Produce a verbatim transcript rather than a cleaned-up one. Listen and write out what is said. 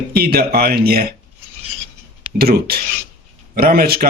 Idealnie drut. Rameczka.